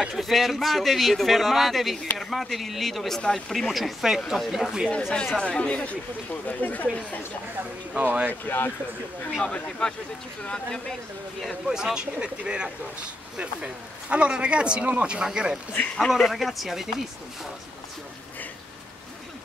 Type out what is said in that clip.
Fermatevi, fermatevi, fermatevi lì dove sta il primo ciuffetto, qui, senza. Oh, ecco. No, perché faccio esercizio davanti a me e poi si gira e ti viene addosso. Perfetto. Allora ragazzi, no, ci mancherebbe. Allora ragazzi, avete visto un po' la situazione?